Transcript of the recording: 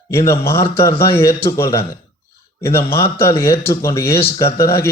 இந்த மார்த்தாள் தான் ஏற்றுக்கொள்றாங்க. இந்த மார்த்தாள் ஏற்றுக்கொண்டு இயேசு கர்த்தராகிய